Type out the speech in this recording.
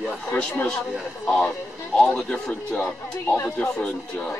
Christmas, all the different.